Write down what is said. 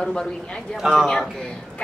Baru-baru ini aja, maksudnya.